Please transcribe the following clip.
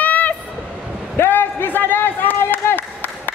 Des, bisa Des, ayo Des.